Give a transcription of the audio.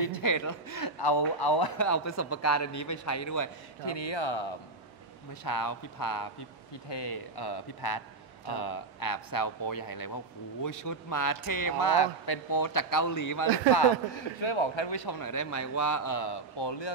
เจเอาประสบการณ์อันนี้ไปใช้ด้วย ทีนี้ เมื่อเช้าพี่พาพี่เท่พี่แพท แอบแซวโปรใหญ่เลยว่าโอ้โหชุดมาเท่มาก เป็นโปรจากเกาหลีมาหรือเปล่า ช่วยบอกท่านผู้ชมหน่อยได้ไหมว่าโปรเลือก